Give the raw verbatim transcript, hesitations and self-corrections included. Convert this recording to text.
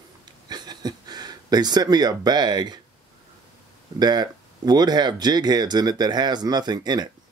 They sent me a bag that would have jig heads in it that has nothing in it.